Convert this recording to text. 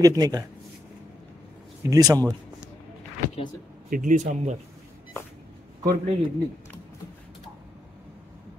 कितने का है इडली सांभर? क्या sir? Idli sambar. 4 plate idli.